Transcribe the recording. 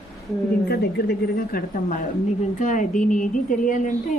ఇది ఇంకా దగ్గర దగ్గరగా కడతాం. నీకు ఇంకా దీని ఇది తెలియాలంటే.